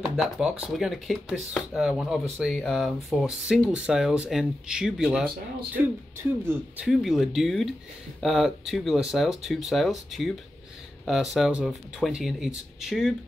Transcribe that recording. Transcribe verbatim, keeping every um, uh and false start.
That box. We're going to keep this uh, one obviously um, for single sails and tubular, Tube sails, tube, tubular, tubular dude, uh, tubular sails, tube sails, tube uh, sails of twenty in each tube.